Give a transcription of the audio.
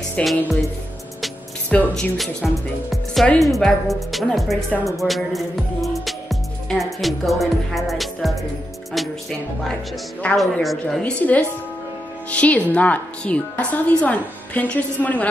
Stained with spilt juice or something. So I need a new Bible, one that breaks down the word and everything, and I can go in and highlight stuff and understand the Bible. Aloe vera gel. You see this? She is not cute. I saw these on Pinterest this morning when